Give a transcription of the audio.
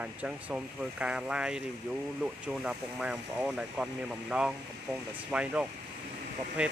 អញ្ចឹងសូមធ្វើការ live review លក់ជូនដល់ពុកម៉ែបងប្អូនដែលគាត់មានបំណងកំពុងតែស្វែងរកប្រភេទ។